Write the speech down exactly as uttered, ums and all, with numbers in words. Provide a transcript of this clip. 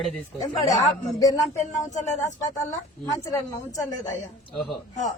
ఎంబడి ఆ బెల్లం పెళ్ళిన ఉంచలేదు హాస్పిటల్లో, మంచిర్యాలలో ఉంచలేదు అయ్యా. ఓహో. ఆ.